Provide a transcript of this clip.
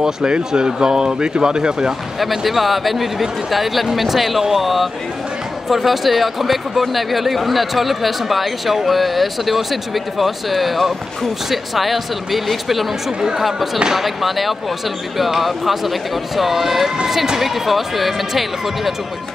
Over Slagelse. Hvor vigtigt var det her for jer? Jamen, det var vanvittigt vigtigt. Der er et eller andet mentalt over for det første at komme væk fra bunden af. Vi har ligget på den her 12. plads, som bare ikke er sjov. Så det var sindssygt vigtigt for os at kunne sejre, selvom vi egentlig ikke spiller nogen super gode kampe, og selvom der er rigtig meget nerve på, og selvom vi bliver presset rigtig godt. Så sindssygt vigtigt for os mentalt at få de her 2 point.